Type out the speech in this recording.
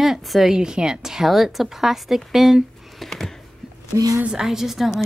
So you can't tell it's a plastic bin, because I just don't like.